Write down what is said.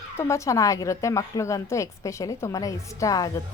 ತುಂಬ ಚೆನ್ನಾಗಿರುತ್ತೆ. ಮಕ್ಳಿಗಂತೂ ಎಕ್ಸ್ಪೆಷಲಿ ತುಂಬಾ ಇಷ್ಟ ಆಗುತ್ತೆ.